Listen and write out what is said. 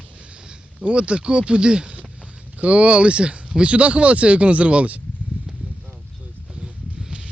От окопи де ховалися. Ви сюди ховалися, як воно взорвалося?